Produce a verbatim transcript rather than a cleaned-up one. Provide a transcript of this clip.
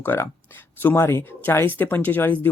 करा. सुमारे चाळीस ते पंचेचाळीस दिवस.